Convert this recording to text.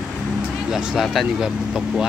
Sebelah selatan juga toko.